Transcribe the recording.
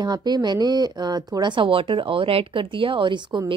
यहाँ पे मैंने थोड़ा सा वाटर और ऐड कर दिया और इसको मिक्स।